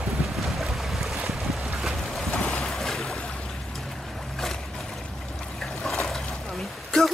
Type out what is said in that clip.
Mommy. Go.